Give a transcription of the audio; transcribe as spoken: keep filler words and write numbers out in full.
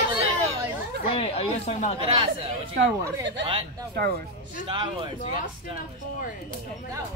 Wait, are you guys talking about Hadassah, what you got? Star Wars. What? Star Wars. Star Wars. You got Star Lost in a Wars. forest.